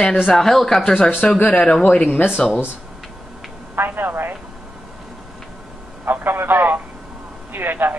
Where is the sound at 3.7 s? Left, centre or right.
Right.